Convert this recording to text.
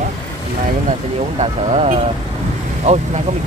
Hôm nay chúng ta sẽ đi uống trà sữa. Ôi, hôm nay có.